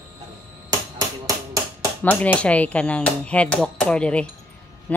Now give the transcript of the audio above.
Mao gini siya kanang head doctor dire.